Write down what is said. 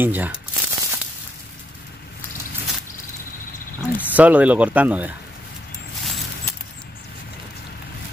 Ninja. Solo de lo cortando, vea.